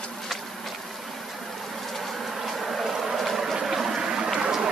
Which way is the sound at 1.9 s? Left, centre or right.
Centre.